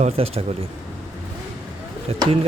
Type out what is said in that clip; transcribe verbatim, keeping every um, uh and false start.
চেষ্টা করি। তিন।